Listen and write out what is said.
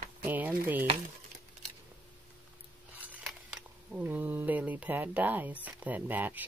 And the lily pad dies that match